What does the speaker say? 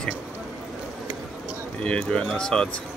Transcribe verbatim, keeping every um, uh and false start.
ये जो है ना साथ।